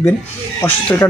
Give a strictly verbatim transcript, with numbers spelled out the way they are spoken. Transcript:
অসুস্থতার।